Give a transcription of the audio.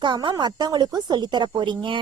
மத்தவங்களுக்கும் சொல்லித்தர போறீங்க.